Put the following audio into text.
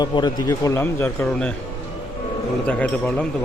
পরের দিকে করলাম, যার কারণে এগুলো দেখাইতে পারলাম। তো।